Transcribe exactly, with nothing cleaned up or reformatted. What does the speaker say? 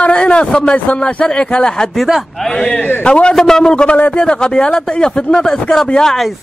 Waana inaan samaysannaa sharci kala xadida awoodda maamul goboleedyada, qabyaaladda iyo fidnada isgarab yaacaysa.